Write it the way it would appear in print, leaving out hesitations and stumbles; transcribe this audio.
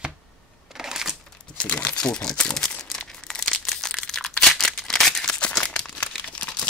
Looks like I got 4 packs left.